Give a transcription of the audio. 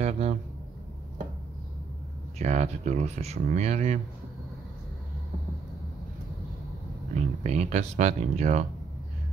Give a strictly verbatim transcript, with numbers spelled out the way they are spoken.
کردم، جهت درستش رو میاریم این به این قسمت اینجا.